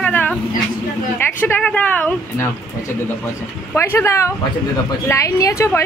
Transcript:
দাও, 100 টাকা দাও। না, পয়সা দিয়ে দাও, পয়সা। পয়সা দাও। পয়সা দিয়ে দাও, পয়সা। লাইন নিয়েছো, পয়সা।